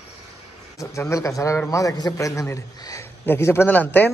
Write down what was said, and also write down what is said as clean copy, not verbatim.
Se han de alcanzar a ver más, de aquí se prenden, miren. De aquí se prende la antena.